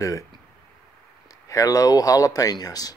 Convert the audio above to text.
Do it. Hello, jalapenos.